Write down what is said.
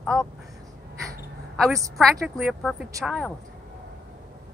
Up. I was practically a perfect child.